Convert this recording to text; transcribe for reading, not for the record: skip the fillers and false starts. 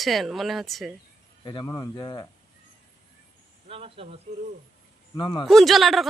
মনে হচ্ছে। এটা মনে হয় যে নামাজ। কোন জলাটার?